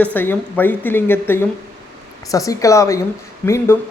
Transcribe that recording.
வைத்திலிங்கத்தையும் சசிகலாவையும் மீண்டும்.